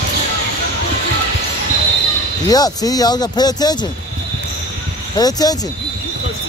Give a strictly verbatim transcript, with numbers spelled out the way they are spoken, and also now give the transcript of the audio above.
Yeah, see, y'all gotta pay attention. Pay attention.